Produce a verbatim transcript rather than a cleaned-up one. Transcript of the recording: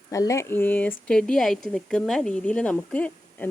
നല്ല സ്റ്റഡി ആയിട്ട് നിൽക്കുന്ന രീതിയിൽ നമുക്ക്.